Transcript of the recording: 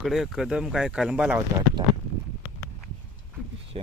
इकडे कदम काय कलंबा लावतो वाटता.